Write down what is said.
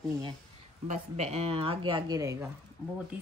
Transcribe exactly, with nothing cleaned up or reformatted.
नहीं है, बस आगे आगे रहेगा। बहुत ही।